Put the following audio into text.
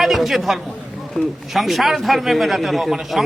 যে ধর্ম, সংসার ধর্মে মেরাতে রহো, মানে।